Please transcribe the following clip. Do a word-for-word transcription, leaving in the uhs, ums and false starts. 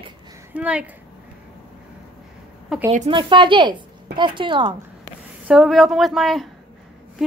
In like, okay, it's in like five days. That's too long. So we open with my